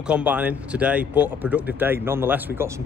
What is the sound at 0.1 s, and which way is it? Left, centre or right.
Speech, centre.